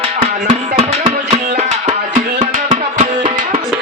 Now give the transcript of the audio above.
అనంతపురము జిల్లా, ఆ జిల్లా నొక్కపల్లి.